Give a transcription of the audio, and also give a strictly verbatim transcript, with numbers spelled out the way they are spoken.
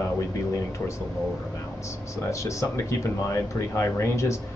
Uh, we'd be leaning towards the lower amounts. So that's just something to keep in mind, pretty high ranges.